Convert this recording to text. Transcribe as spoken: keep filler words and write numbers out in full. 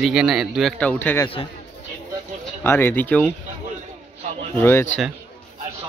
এদিকে না দু একটা উঠে গেছে, আর এদিকেও রয়েছে।